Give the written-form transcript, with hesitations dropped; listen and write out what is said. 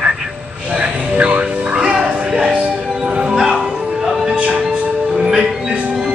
Yes, yes. Now we have the chance to make this.